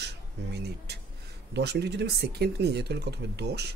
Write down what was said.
Minute. 10 minute যদি আমি second নিয়ে যাই তাহলে কত হবে? 10।